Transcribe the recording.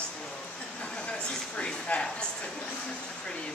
Slow. This is pretty fast. Pretty.